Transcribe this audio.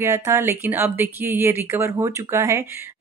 गया था, लेकिन अब देखिए ये रिकवर हो चुका है।